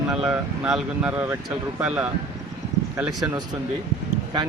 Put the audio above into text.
4.5 లక్షల రూపాయల కలెక్షన్ వస్తుంది. కానీ.